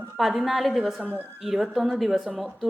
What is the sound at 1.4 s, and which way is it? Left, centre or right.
Speech, centre.